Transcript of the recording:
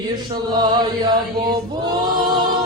Ішла я бо.